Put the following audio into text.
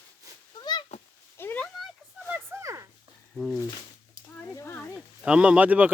Baba, Emirhan'ın arkasına baksana. Tamam hadi bakalım.